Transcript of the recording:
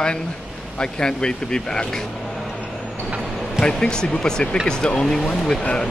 I can't wait to be back. I think Cebu Pacific is the only one with a